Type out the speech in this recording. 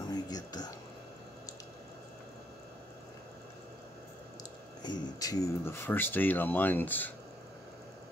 Let me get the 82. The first date on mine's.